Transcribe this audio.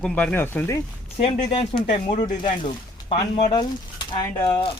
కుంభర్ని వస్తుంది. Same designs ఉంటాయి, మూడు డిజైన్లు, pan model and.